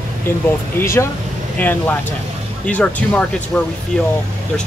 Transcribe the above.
In both Asia and LATAM. These are two markets where we feel there's